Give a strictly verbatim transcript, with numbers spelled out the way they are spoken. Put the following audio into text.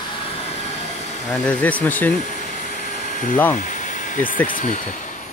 And this machine, the long is six meter.